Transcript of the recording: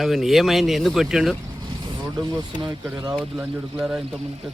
ఏమైంది, ఎందుకు కొట్టిండు? రోడ్డు వస్తున్నాం, ఇక్కడ రావద్దు లంజడుకులారా, ఇంత ముందుకే.